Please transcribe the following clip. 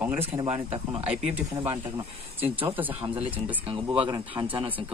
Congress khainai bo ani takhukno, IPFT khainai bo ani takhukno, chwng joto se hamjalai chwng bwskango bubagrani thansa no chwng.